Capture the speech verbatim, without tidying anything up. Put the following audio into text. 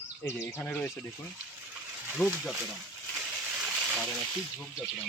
এই যে এখানে রয়েছে দেখুন ঝোপ জাতের আম, বারো মাসি ঝোপ জাতের আম।